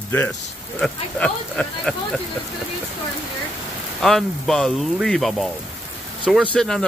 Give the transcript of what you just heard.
This. I told you, and I told you there was going to be a storm here. Unbelievable. So we're sitting on the